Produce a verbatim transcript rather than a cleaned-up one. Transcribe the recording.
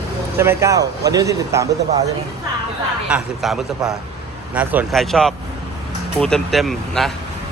ใช่ไหมเก้าวันนี้วันที่สิบสามพฤษภาใช่ไหม อ่ะสิบสามพฤษภา นะส่วนใครชอบ ภูเต็มๆนะ